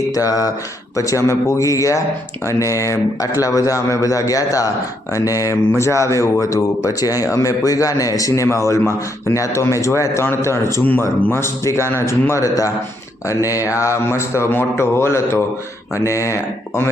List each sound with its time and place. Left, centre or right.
0.1 s a man's voice: left
13.2 s speech: left